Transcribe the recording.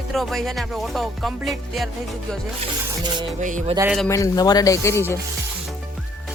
મિત્રો, ભાઈ છે ને, આપણો ઓટો કમ્પ્લીટ તૈયાર થઈ ચૂક્યો છે અને ભાઈ વધારે તો મહેનત નવા કરી છે.